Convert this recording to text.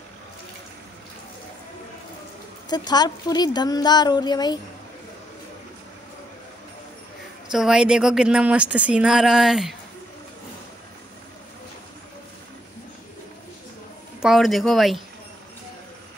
तो थार पूरी दमदार हो रही है भाई। तो भाई देखो कितना मस्त सीन आ रहा है। पावर देखो भाई।